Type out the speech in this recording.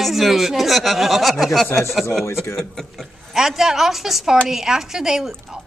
Knew it. Exhibitionist. Makeup sesh is always good. At that office party, after they